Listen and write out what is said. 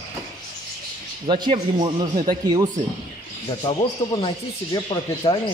Зачем ему нужны такие усы? Для того, чтобы найти себе пропитание.